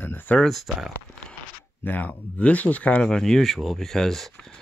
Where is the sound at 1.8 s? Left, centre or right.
Left.